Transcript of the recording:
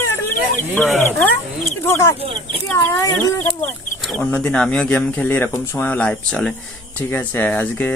অন্যদিন আমিও গেম খেলি, এরকম সময়ও লাইভ চলে, ঠিক আছে। আজকে।